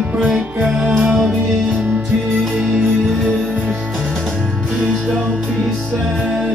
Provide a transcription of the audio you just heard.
Break out in tears. Please don't be sad.